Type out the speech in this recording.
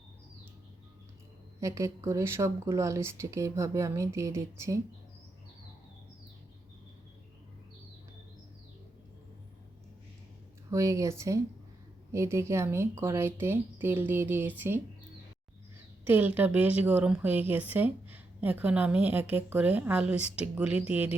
এক এক করে সবগুলো আলু স্টিক এইভাবে আমি দিয়ে দিচ্ছি। হয়ে গেছে। এদিকে আমি কড়াইতে তেল দিয়ে দিয়েছি। তেলটা বেশ গরম হয়ে গেছে। এখন আমি এক এক করে আলু স্টিকগুলি দিয়ে।